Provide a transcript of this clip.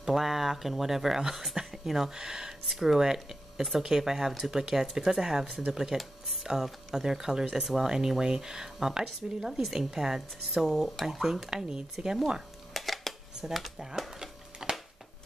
Black and whatever else, you know, screw it. It's okay if I have duplicates because I have some duplicates of other colors as well anyway. I just really love these ink pads, so I think I need to get more. So that's that.